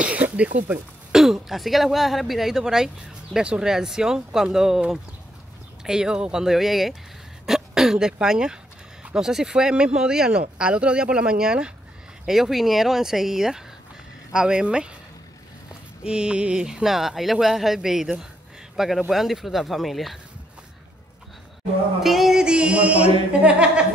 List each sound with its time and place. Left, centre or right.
0.0 s a sound: centre
1.1 s speech: centre
16.0 s speech: centre
22.0 s speech: centre